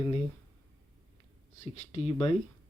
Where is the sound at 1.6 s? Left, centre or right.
Left.